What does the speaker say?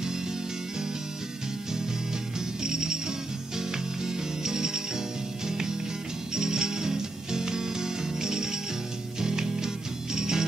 (no speech)